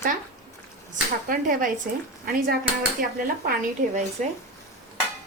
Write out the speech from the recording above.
आता झाकण ठेवायचे आणि झाकणावरती आपल्याला पाणी ठेवायचे.